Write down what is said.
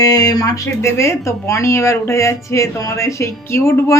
Marksheet দেবে। তো বনি এবার উঠে যাচ্ছে, তোমাদের সেই কিউট।